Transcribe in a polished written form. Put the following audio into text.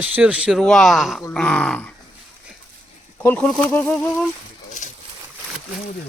शिरवा. हा, खोल खोल खोल खोल खोल खोल खोल.